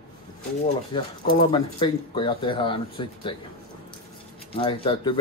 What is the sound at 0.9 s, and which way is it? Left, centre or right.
Speech, centre.